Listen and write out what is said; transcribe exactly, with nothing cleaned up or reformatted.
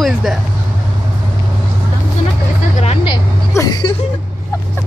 Who is that? Es una cabeza grande.